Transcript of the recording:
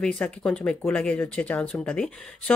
వీసాకి కొంచెం ఎక్కువ లగేజ్ వచ్చే ఛాన్స్ ఉంటుంది. సో